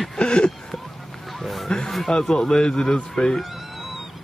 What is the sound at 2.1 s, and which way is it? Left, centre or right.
A man's voice, centre.